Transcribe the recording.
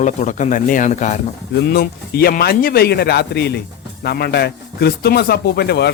തുടക്കം തന്നെയാണ് കാരണം. ഇന്നും ഈ മഞ്ഞ് പെയ്യണ രാത്രിയിൽ നമ്മുടെ ക്രിസ്തുമസ് അപ്പൂപ്പന്റെ.